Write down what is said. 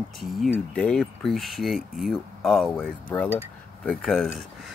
To you, Dave. Appreciate you always, brother, because